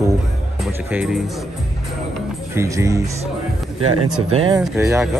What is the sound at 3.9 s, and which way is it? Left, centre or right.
Speech, right.